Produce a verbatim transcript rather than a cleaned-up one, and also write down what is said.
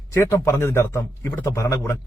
ചേട്ടൻ പറഞ്ഞതിന്റെ അർത്ഥം ഇവിടുത്തെ ഭരണകൂടം.